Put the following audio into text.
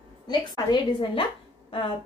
Next அதே டிசைன்ல.